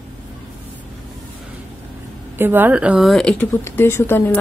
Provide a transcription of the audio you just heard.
এবার একটি পুঁতি দিয়ে সুতা নিলাম।